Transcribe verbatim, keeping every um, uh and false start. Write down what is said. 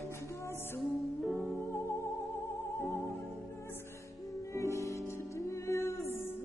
Des Mondes, nicht der.